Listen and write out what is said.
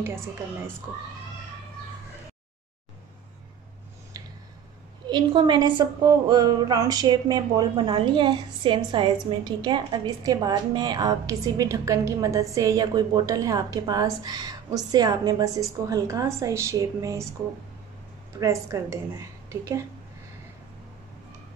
कैसे करना है इसको। इनको मैंने सबको राउंड शेप में बॉल बना लिया है सेम साइज़ में, ठीक है। अब इसके बाद में आप किसी भी ढक्कन की मदद से या कोई बोतल है आपके पास, उससे आपने बस इसको हल्का सा इस शेप में इसको प्रेस कर देना है, ठीक है।